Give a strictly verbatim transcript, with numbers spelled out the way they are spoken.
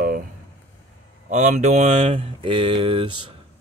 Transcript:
All I'm doing is